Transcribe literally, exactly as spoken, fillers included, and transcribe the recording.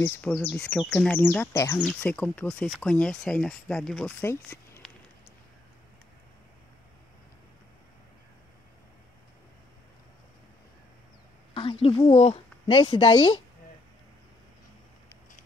Minha esposa disse que é o canarinho da terra. Não sei como que vocês conhecem aí na cidade de vocês. Ah, ele voou. Nesse daí? É.